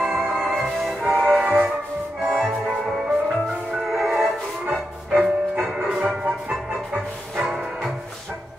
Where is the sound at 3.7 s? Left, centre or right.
Centre.